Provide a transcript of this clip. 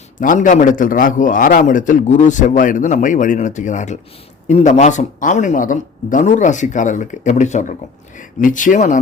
4ஆம் இடத்தில் ராகு, 6ஆம் இடத்தில் குரு செவ்வாய் இருந்து நம்மை வழிநடத்துகிறார்கள். இந்த மாதம் ஆவணி மாதம் தனுர் ராசிக்காரர்களுக்கு எப்படி சார் இருக்கும்? நிச்சயமாக.